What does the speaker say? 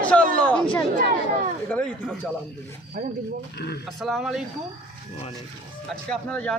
ইনশাআল্লাহ। এখানে ইতি করছে, আলহামদুলিল্লাহ। আসসালামু আলাইকুম। আজকে আপনারা জানেন।